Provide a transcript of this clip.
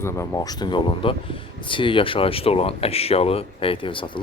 Nömrə marşrutun yolunda içi yaşayışlı olan əşyalı həyət evi satılır.